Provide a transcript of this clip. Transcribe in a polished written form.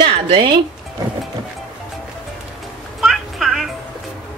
Cuidado, hein?